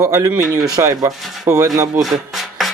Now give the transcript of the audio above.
Алюмінію шайба повинна бути.